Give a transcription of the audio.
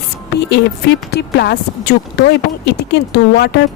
SPF 50+ যুক্ত এবং এটি কিন্তু ওয়াটার।